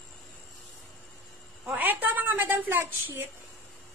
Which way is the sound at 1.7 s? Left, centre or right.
Right.